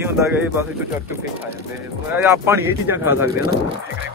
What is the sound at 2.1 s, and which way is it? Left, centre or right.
Speech, centre.